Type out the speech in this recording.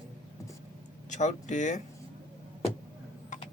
61။